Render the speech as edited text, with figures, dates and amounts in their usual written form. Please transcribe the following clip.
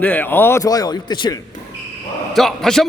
네, 아, 좋아요. 6대7. 자, 다시 한번.